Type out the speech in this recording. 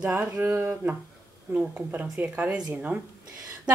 Dar, na, nu o cumpăr în fiecare zi, nu? Dar